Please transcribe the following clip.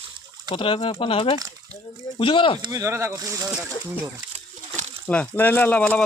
কতটা পানা হবে? পুজো করো। তুমি ধরে থাকো, তুমি ধরে থাকো। তুমি ধরো। লা লা লা লা।